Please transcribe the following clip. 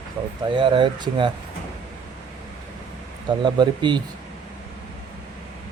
So தயாராகிடுச்சுங்க கடல பருப்பி.